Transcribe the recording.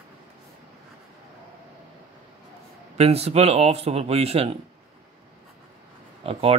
Principle of superposition, according